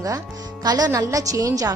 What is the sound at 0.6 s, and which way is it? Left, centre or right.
Speech, right.